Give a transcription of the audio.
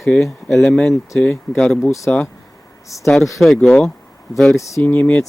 Elementy garbusa starszego wersji niemieckiej.